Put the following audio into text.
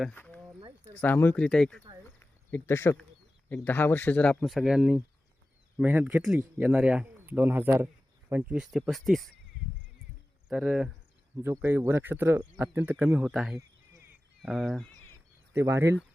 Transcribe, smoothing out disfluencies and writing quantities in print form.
सामूहिकरित्या एक दशक, एक 10 वर्ष जर आपण सगळ्यांनी मेहनत घेतली येणाऱ्या 2025 ते 35, तर जो काही वनक्षेत्र अत्यंत कमी होत आहे ते वाढेल.